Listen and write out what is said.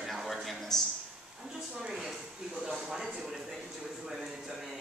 Now working on this. I'm just wondering if people don't want to do it, if they can do it through eminent domain.